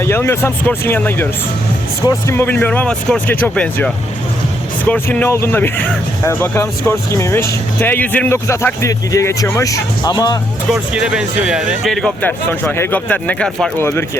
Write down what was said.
Yanılmıyorsam Sikorsky'nin yanına gidiyoruz. Sikorsky mi bu bilmiyorum ama Sikorsky'ye çok benziyor. Sikorsky'nin ne olduğunu da bilmiyorum. Bakalım Sikorsky miymiş? T-129 Atak diye geçiyormuş. Ama Sikorsky'ye de benziyor yani. Helikopter sonuç olarak. Helikopter ne kadar farklı olabilir ki?